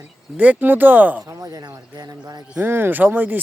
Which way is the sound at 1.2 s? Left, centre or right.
Right.